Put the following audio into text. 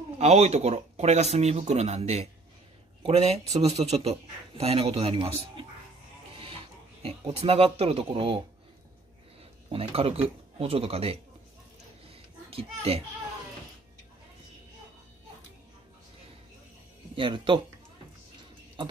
青いところ、これが炭袋なんで、これね、潰すとちょっと大変なことになります。ね、こうつながっとるところを、もうね、軽く包丁とかで切って、やると、あと